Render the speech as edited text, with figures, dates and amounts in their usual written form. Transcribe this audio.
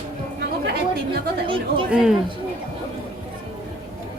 มันก็แค่ไอติมแล้วก็ใส่โอริโอ อืม